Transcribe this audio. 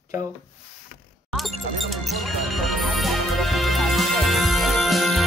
Chao.